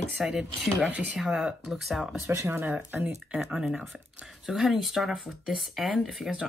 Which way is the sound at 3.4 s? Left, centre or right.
Centre.